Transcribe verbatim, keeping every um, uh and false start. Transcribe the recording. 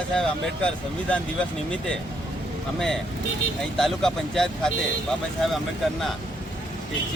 સાહેબ આંબેડકર સંવિધાન દિવસ નિમિત્તે અમે અહીં તાલુકા પંચાયત ખાતે બાબા સાહેબ આંબેડકરના સ્ટેચ્યુ.